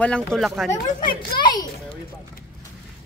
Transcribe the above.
Walang tulakan. Wait, where's my plate?